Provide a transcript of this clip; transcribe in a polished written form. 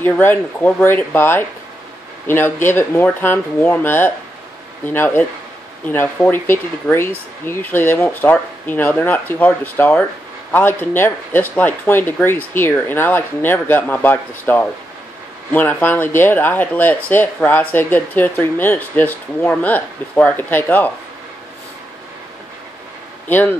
You're riding a carbureted bike, you know, give it more time to warm up. You know, 40, 50 degrees, usually they won't start, you know, they're not too hard to start. I like to never, it's like 20 degrees here, and I like to never got my bike to start. When I finally did, I had to let it sit for, I said, a good 2 or 3 minutes just to warm up before I could take off. In